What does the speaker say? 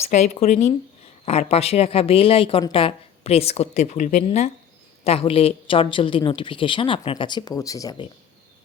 Subscribe করে নিন আর পাশে রাখা বেল আইকনটা প্রেস করতে ভুলবেন না, তাহলে চটজলদি নোটিফিকেশান আপনার কাছে পৌঁছে যাবে।